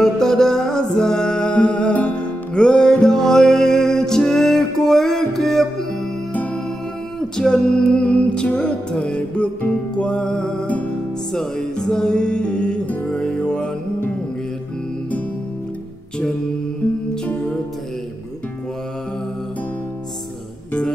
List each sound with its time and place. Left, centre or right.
0.0 s music: centre
6.3 s music: centre
7.2 s music: centre
17.1 s music: centre